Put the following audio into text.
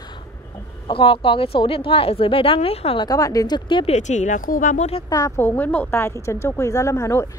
Có cái số điện thoại ở dưới bài đăng ấy, hoặc là các bạn đến trực tiếp địa chỉ là khu 31 ha phố Nguyễn Mậu Tài, thị trấn Trâu Quỳ, Gia Lâm, Hà Nội.